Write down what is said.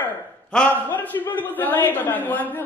Huh? What if she really was in labor? One